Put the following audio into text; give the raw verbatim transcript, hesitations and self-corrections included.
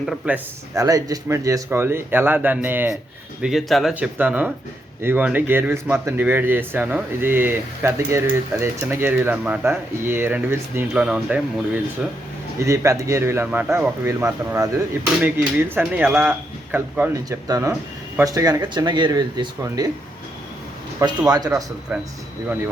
Plus ఎలా adjustment చేసుకోవాలి, ఎలా దాన్ని బిగించాలో చెప్తాను. ఇదిగోండి, గేర్ వీల్స్ మొత్తం డివైడ్ చేశాను. ఇది పెద్ద గేర్ వీల్, అదే చిన్న గేర్ వీల్ అనమాట. ఈ రెండు వీల్స్ దీంట్లోనే ఉంటాయి, మూడు వీల్స్. ఇది పెద్ద గేర్ వీల్ అనమాట, ఒక వీల్ మాత్రం రాదు. ఇప్పుడు మీకు ఈ వీల్స్ అన్నీ ఎలా కలుపుకోవాలో నేను చెప్తాను. ఫస్ట్ కనుక చిన్న గేర్ వీల్ తీసుకోండి. ఫస్ట్ వాచర్ వస్తుంది ఫ్రెండ్స్. ఇదిగోండి.